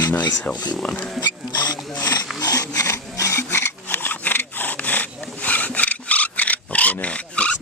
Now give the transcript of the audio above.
Nice healthy one. Okay, now let's